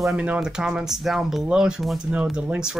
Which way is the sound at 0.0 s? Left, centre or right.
Centre.